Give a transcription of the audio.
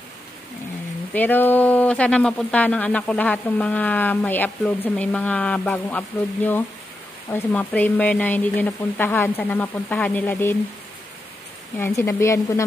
Ayan. Pero sana mapuntahan ng anak ko lahat ng mga may upload sa may mga bagong upload nyo. O sa mga premiere na hindi nyo napuntahan, sana mapuntahan nila din. Yan, sinabihan ko na.